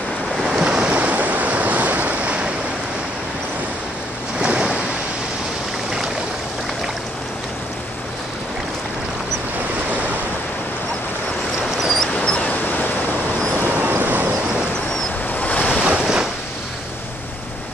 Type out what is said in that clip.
(no speech)